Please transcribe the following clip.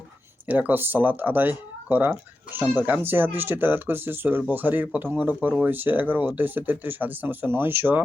রাকাত সালাত আদায় করা সম্পর্কে। আমি যে হাদিসটি তেলাওয়াত করছি সহিহ বুখারীর প্রথম খণ্ড পর্ব হয়েছে 11 অধ্যায় 33 হাদিস নম্বর 900।